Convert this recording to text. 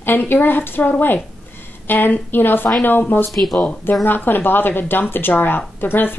And you're going to have to throw it away. And, you know, if I know most people, they're not going to bother to dump the jar out. They're going to throw